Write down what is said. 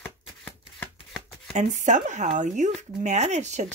And somehow you've managed to